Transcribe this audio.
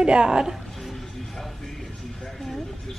My dad.